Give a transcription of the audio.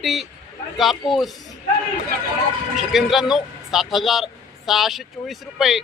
कापूस. शेतकरी मित्रांनो, 7624 रुपये.